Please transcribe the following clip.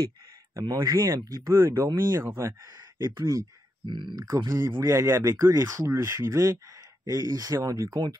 à manger un petit peu, dormir, enfin. Et puis, comme il voulait aller avec eux, les foules le suivaient, et il s'est rendu compte.